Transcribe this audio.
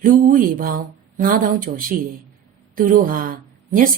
လူဦးရေပေါင်း 50000 ကျော်ရှိတယ်။သူတို့ဟာမျက်စိ